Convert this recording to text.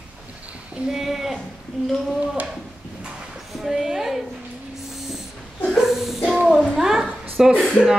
Не, но, сы, сосна. Сосна.